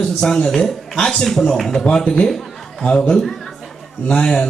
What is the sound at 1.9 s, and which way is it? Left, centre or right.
A man's voice, centre.